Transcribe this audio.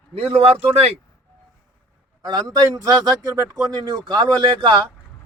నీళ్లు వారుతున్నాయి. అడంతా ఇన్ఫ్రాస్ట్రక్చర్ పెట్టుకొని నువ్వు కాలువ లేక.